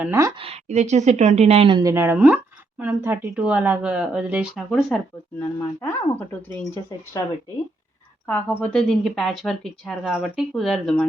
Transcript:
కన్నా. ఇది వచ్చేసి 29 ఉంది నడుము. మనం 32 అలాగా వదిలేసినా కూడా సరిపోతుంది అనమాట. ఒక 2-3 ఇంచెస్ ఎక్స్ట్రా పెట్టి. కాకపోతే దీనికి ప్యాచ్ వర్క్ ఇచ్చారు కాబట్టి కుదరదు.